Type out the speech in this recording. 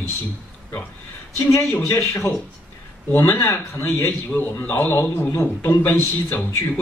心，是吧？今天有些时候，我们呢可能也以为我们劳劳碌碌、东奔西走、聚会。